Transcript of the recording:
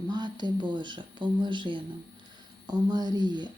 Мати Божа, поможи нам. О Марія,